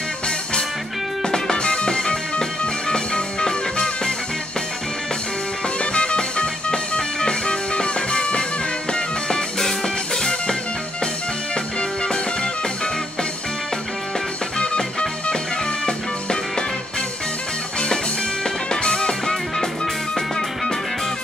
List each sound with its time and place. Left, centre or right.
1.2 s music: left
5.8 s music: left
9.6 s music: centre
11.5 s music: left
18.4 s music: left